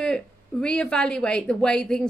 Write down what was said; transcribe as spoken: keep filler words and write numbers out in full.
reevaluate the way things